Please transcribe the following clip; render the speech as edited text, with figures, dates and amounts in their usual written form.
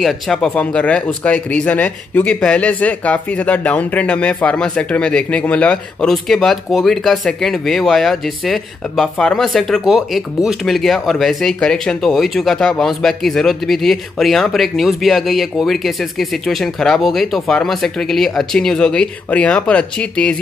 अच्छा परफॉर्म कर रहा है। उसका एक रीज़न है क्योंकि पहले से काफ़ी ज़्यादा डाउन ट्रेंड हमें फार्मा सेक्टर में देखने को मिला और उसके बाद कोविड का सेकेंड वेव आया जिससे फार्मा सेक्टर को एक बूस्ट मिल गया और वैसे ही करेक्शन तो हो ही चुका था, बाउंस बैक की जरूरत भी थी। और यहाँ पर एक न्यूज़ भी आ गई है, कोविड केसेस की सिचुएशन खराब हो गई तो फार्मा सेक्टर के लिए अच्छी न्यूज़ हो गई और यहाँ पर अच्छी तेजी।